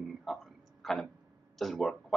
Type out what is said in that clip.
Kind of doesn't work quite.